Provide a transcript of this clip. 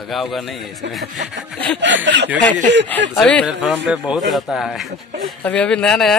हगा उगा नहीं है इसमें, क्योंकि दूसरे प्लेटफॉर्म पे बहुत रहता है। अभी अभी नया नया।